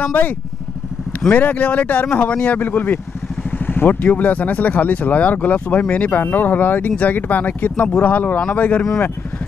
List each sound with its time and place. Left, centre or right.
0.0 s speech: left
1.3 s speech: left